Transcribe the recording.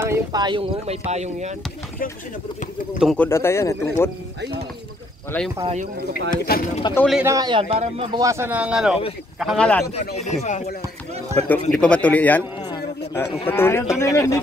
Yung payong oh, may payong yan. Tungkod ata yan eh, tungkod. Wala yung payong, magpapayong. Patuli na nga yan para mabawasan ng ano, kahangalan. Hindi pa batuli yan? Ah, patuli.